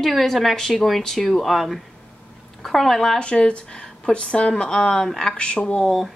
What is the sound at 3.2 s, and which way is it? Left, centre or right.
Speech, centre.